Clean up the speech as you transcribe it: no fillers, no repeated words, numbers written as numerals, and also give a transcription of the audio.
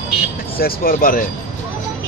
Sex পাওয়ার বাড়ে।